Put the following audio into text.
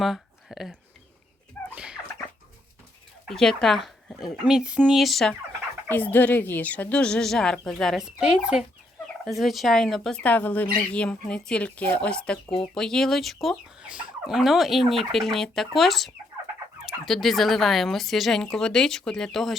Яка міцніша і здоровіша. Дуже жарко зараз птиці. Звичайно, поставили ми їм не тільки ось таку поїлочку, ну і ніпельні також. Туди заливаємо свіженьку водичку для того,